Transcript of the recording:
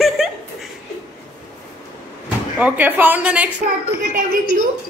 Okay, found the next. Have to get every clue.